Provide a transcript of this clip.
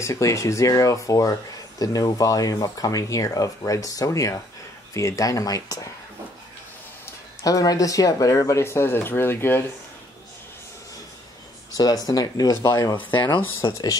Basically issue 0 for the new volume upcoming here of Red Sonja via Dynamite. Haven't read this yet, but everybody says it's really good. So that's the newest volume of Thanos. That's issue.